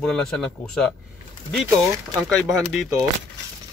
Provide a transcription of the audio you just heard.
Na lang siya ng kusa. Dito, ang kaibahan dito,